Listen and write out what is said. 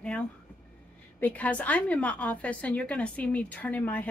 Now, because I'm in my office and you're going to see me turning my head.